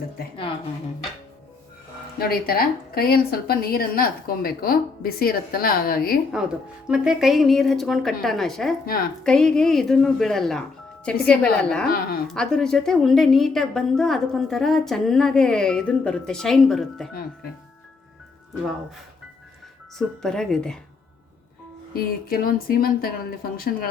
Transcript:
ಹಾಂ ಹಾಂ ಹಾಂ ನೋಡಿ, ಈ ಥರ ಕೈಯಲ್ಲಿ ಸ್ವಲ್ಪ ನೀರನ್ನು ಹತ್ಕೊಬೇಕು, ಬಿಸಿ ಇರುತ್ತಲ್ಲ ಹಾಗಾಗಿ. ಹೌದು, ಮತ್ತೆ ಕೈಗೆ ನೀರು ಹಚ್ಕೊಂಡು ಕಟ್ಟಾನಾಶ ಕೈಗೆ ಇದನ್ನು ಬೀಳಲ್ಲ, ಚಟಿಕೆ ಬೀಳಲ್ಲ. ಅದ್ರ ಜೊತೆ ಉಂಡೆ ನೀಟಾಗಿ ಬಂದು ಅದಕ್ಕೊಂಥರ ಚೆನ್ನಾಗೆ ಇದನ್ನ ಬರುತ್ತೆ, ಶೈನ್ ಬರುತ್ತೆ. ವಾವ್, ಸೂಪರಾಗಿದೆ. ಈ ಕೆಲವೊಂದು ಸೀಮಂತಗಳಲ್ಲಿ, ಫಂಕ್ಷನ್ಗಳಲ್ಲಿ.